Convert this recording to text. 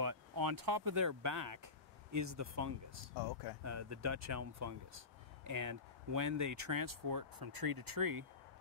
But on top of their back is the fungus. Oh, okay. The Dutch elm fungus. And when they transport from tree to tree,